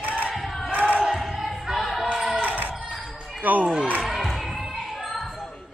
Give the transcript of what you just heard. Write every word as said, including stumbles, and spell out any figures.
Oh.